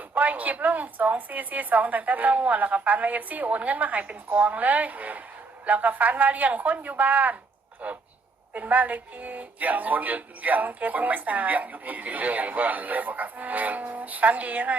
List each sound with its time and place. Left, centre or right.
0.1 s speech: right